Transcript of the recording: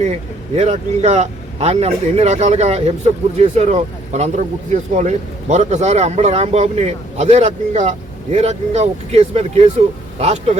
ఏ రకంగా ఆయన ఎన్ని రకాలుగా హింసకు గురి చేశారో మనందరం గుర్తు చేసుకోవాలి. మరొకసారి అంబటి రాంబాబుని అదే రకంగా ఏ రకంగా ఒక కేసు మీద కేసు రాష్ట్ర